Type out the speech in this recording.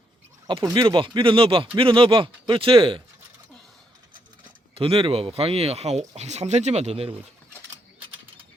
앞으로 밀어봐. 밀어 넣어봐. 밀어 넣어봐. 그렇지. 더 내려봐봐. 강이 한 3cm만 더 내려보자.